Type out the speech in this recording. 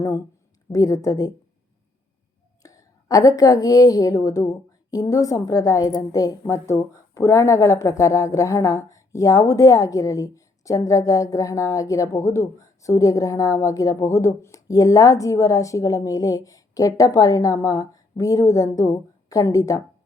ಬೀರುತ್ತದೆ. ಅದಕ್ಕಾಗಿಯೇ ಹೇಳುವುದು, ಹಿಂದೂ ಸಂಪ್ರದಾಯದಂತೆ ಮತ್ತು ಪುರಾಣಗಳ ಪ್ರಕಾರ ಗ್ರಹಣ ಯಾವುದೇ ಆಗಿರಲಿ, ಚಂದ್ರಗ್ರಹಣ ಆಗಿರಬಹುದು, ಸೂರ್ಯಗ್ರಹಣವಾಗಿರಬಹುದು, ಎಲ್ಲ ಜೀವರಾಶಿಗಳ ಮೇಲೆ ಕೆಟ್ಟ ಪರಿಣಾಮ ಬೀರುವುದಂತೂ ಖಂಡಿತ.